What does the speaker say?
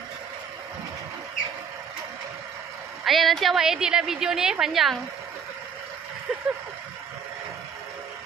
Ayah, nanti awak edit lah video ni, panjang.